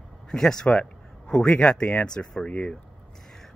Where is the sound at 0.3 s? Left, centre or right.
Centre.